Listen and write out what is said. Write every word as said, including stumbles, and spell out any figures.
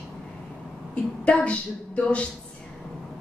И также дождь.